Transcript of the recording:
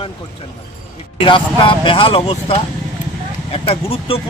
করছেন না। রাস্তা বেহাল অবস্থা, একটা গুরুত্বপূর্ণ।